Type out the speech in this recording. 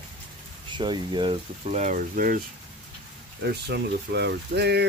Show you guys the flowers. There's some of the flowers there.